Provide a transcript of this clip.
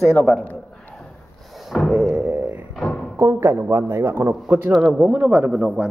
製のバルブ、今回のご案内はこっちのゴムのバルブのご案